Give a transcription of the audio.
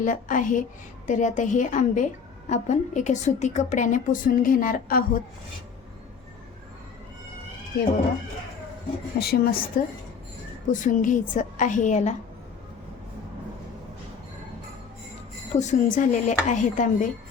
आहे. तर आता हे आंबे आपण एका सुती कपड्याने पुसून घेणार आहोत. हे बघा, असे मस्त पुसून घ्यायचं आहे याला. पुसून झालेले आहेत आंबे.